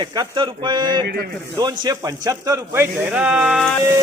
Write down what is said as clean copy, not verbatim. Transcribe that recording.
71 रुपये, 275 रुपये जयराम.